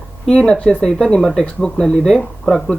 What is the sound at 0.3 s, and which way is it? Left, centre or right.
Speech, centre.